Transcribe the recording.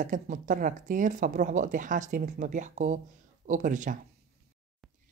كنت مضطرة كتير فبروح بقضي حاجتي مثل ما بيحكوا وبرجع.